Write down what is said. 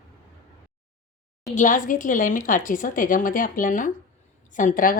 एक ग्लास घेतलेला आहे मी काचेचा, त्याच्यामध्ये आपल्याला संत्रा.